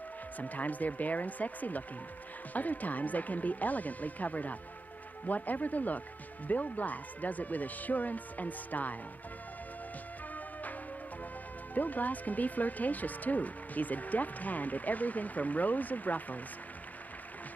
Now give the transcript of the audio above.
Sometimes they're bare and sexy looking. Other times they can be elegantly covered up. Whatever the look, Bill Blass does it with assurance and style. Bill Blass can be flirtatious, too. He's a deft hand at everything from rows of ruffles.